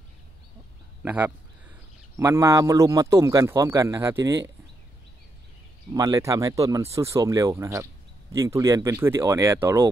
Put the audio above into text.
นะครับ มันมารุมมาตุ้มกันพร้อมกันนะครับ ทีนี้ มันเลยทำให้ต้นมันทรุดโทรมเร็วนะครับ ยิ่งทุเรียนเป็นพืชที่อ่อนแอต่อโรค